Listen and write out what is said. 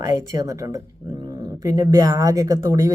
അയച്ചു തന്നിട്ടുണ്ട്. പിന്നെ ബാഗൊക്കെ തുണി.